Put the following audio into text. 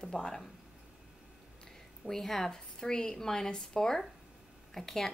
The bottom. We have 3 minus 4. I can't